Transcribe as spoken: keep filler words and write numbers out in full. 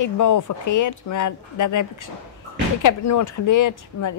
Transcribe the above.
Ik bouw verkeerd, maar daar heb ik, ik heb het nooit geleerd, maar.